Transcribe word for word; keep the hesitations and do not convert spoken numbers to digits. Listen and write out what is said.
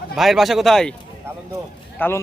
ভাইয়ের বাসা কোথায়? তালন।